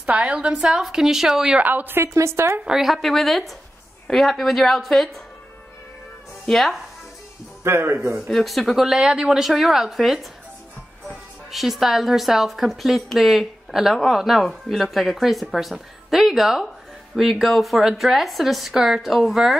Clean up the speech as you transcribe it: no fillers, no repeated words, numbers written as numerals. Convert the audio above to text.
Style themselves. Can you show your outfit, mister? Are you happy with it? Are you happy with your outfit? Yeah? Very good. You look super cool. Leia, do you want to show your outfit? She styled herself completely alone. Oh, no, you look like a crazy person. There you go. We go for a dress and a skirt over.